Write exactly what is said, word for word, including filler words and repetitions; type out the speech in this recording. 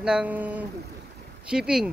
Ng shipping.